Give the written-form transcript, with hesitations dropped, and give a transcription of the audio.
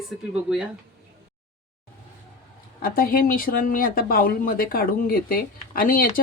Recipe बघूया. आता हे मिश्रण मी आता बाउलमध्ये काढून घेते आणि याच्या.